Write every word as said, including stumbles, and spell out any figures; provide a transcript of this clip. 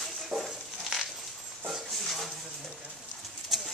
He's good as long as he doesn't hit that one.